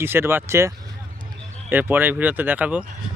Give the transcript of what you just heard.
কী set বাজছে এরপরে ভিডিওতে দেখাবো।